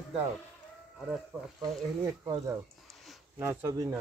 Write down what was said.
দাও আর এক পা, এখানে এক পা দাও। না ছবি না।